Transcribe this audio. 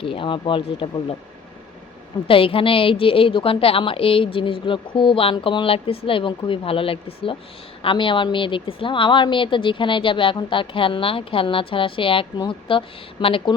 কি আমার বর যেটা বললো। তো এখানে এই যে এই দোকানটা আমার এই জিনিসগুলো খুব আনকমন লাগতেছিলো এবং খুবই ভালো লাগতেছিলো। আমি আমার মেয়ে দেখতেছিলাম। আমার মেয়ে তো যেখানে যাবে এখন তার খেলনা খেলনা ছাড়া সে এক মুহূর্ত মানে কোনো।